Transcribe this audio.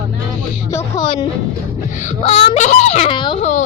ทุกคน โอ้แม่ โอ้โห